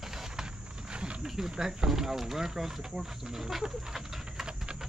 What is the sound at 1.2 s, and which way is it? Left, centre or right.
Wild animals, centre.